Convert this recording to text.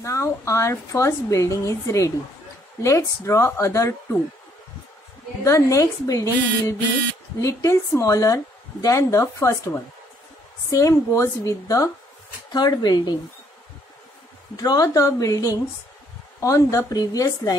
Now our first building is ready. Let's draw other two. The next building will be little smaller than the first one. Same goes with the third building. Draw the buildings on the previous line.